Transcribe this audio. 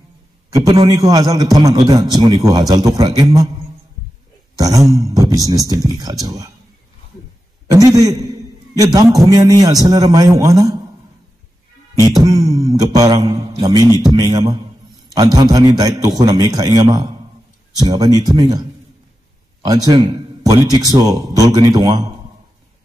Gipinoniko 3000 man·ode an·chingoniko 6000 ra·genma? Darangba business-de indake ka·jawa. Indide, ia dam komiani a·selara mai ong·ana? Nitimgiparang name nitimengama? An·tangtangni daitoko name ka·engama? Chingaba nitimenga. An·ching politics-o dolgni donga.